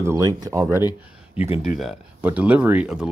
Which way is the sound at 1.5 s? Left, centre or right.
Left.